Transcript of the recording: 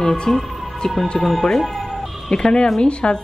নিয়েছি চিকন চিকন করে। এখানে আমি স্বাদ